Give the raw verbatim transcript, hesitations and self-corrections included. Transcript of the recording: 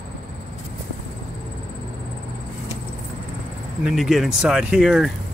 And then you get inside here.